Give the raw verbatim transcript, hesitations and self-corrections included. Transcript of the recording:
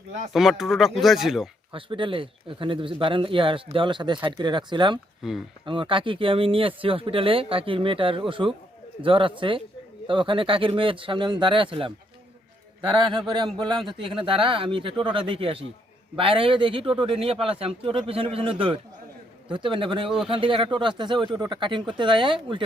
তোমার টোটোটা কোথায় ছিল? হসপিটালে, ওখানে বারান্দা ইয়ার দেওয়ালের সাথে সাইড করে রাখছিলাম। হুম। আমার কাকিকে আমি নিয়ে এসেছি হসপিটালে, কাকির মেয়েটার অসুখ, জ্বর আসছে। তো ওখানে কাকির মেয়ের সামনে আমি দাঁড়িয়ে ছিলাম। দাঁড়ায় আসার পরে আমি বললাম যে তুই এখানে দাঁড়া, আমি এটা টোটোটা দেখে আসি। বাইরে হয়ে দেখি টোটোটা নিয়ে পালাচ্ছে। আমি টোটোর পিছনে পিছনে দৌড়, ধরতে পারি না। মানে ওখান থেকে একটা টোটো আসতেছে, ওই টোটোটা কাটিং করতে যায় উল্টে।